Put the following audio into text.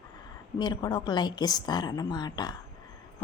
మీరు కూడా ఒక లైక్ ఇస్తారన్నమాట.